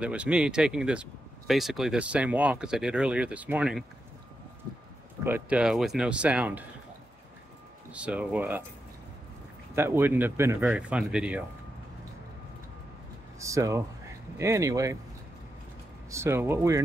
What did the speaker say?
That was me taking this, basically this same walk as I did earlier this morning, but with no sound. So that wouldn't have been a very fun video. So anyway, so what we are